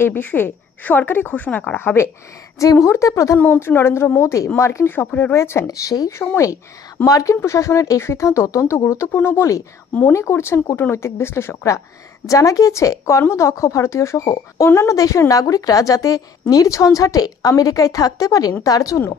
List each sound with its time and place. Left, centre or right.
0.0 s speech: left
2.6 s speech: left
3.5 s speech: left
4.8 s speech: left
5.7 s speech: left
12.3 s a woman's voice: left